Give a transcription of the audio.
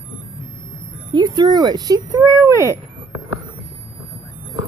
You threw it. She threw it.